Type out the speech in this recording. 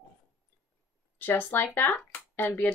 Just like that, and be a